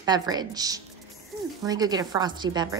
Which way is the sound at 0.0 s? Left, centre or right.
Centre.